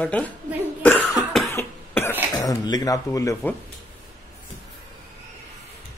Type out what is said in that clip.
लेकिन आप तो बोल रहे फुल।